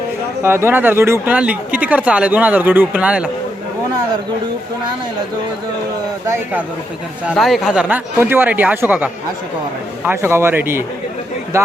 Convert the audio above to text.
2000 जोडी उपटून आणली, किती खर्च आलाय 2000 जोडी उपटून आणायला? 2000 जोडी उपटून आणायला जवळजवळ 10,000 रुपये खर्च आला. 10,000 ना? कोणती व्हरायटी, अशोका का? अशोका व्हरायटी. अशोका व्हरायटी. 10.